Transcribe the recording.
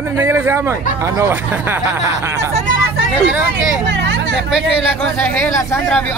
Nayeli se llaman. Ah, no. Yo creo que después que la aconsejé, la Sandra vio.